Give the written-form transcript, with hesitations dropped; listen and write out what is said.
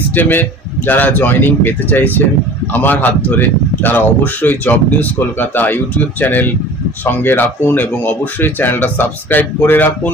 সিস্টেমে যারা জয়েনিং পেতে চাইছেন আমার হাত ধরে, তারা অবশ্যই job news Kolkata YouTube channel সঙ্গে রাখুন এবং অবশ্যই চ্যানেলটা সাবস্ক্রাইব করে রাখুন।